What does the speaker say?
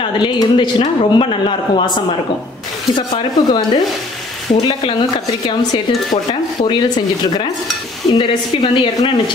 அதிலே இருந்துச்சுன்னா ரொம்ப நல்லாயிருக்கும், வாசமாக இருக்கும். இப்போ பருப்புக்கு வந்து உருளைக்கிழங்கும் கத்திரிக்காயும் சேர்த்து போட்டேன் பொரியல் செஞ்சிட்ருக்கிறேன். இந்த ரெசிபி வந்து ஏற்கனவே நம்ம